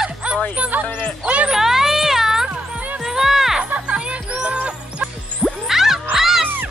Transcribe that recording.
かわいい。かわいいよ。すごい。